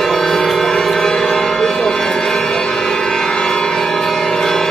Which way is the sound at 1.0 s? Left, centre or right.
Centre.